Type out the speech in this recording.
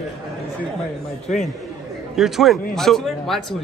This is my twin. Your twin. So My twin?